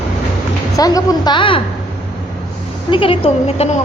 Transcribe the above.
Saan ka punta? Halika rito, may tanong.